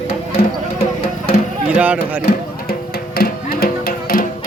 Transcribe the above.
বিরাট ভারী।